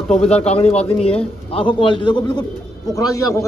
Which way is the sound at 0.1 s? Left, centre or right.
Left.